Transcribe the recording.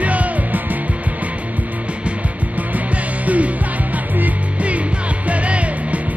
De sus actas víctimas seré.